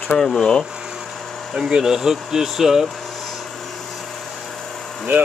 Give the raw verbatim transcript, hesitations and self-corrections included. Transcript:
Terminal. I'm going to hook this up. Now.